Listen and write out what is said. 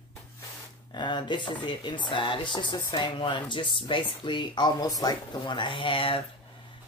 This is it inside. It's just the same one, just basically almost like the one I have.